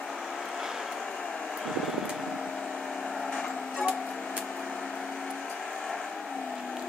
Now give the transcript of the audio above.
(no speech)